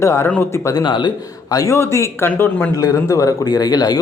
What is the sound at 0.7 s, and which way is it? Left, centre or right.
A man's voice, left.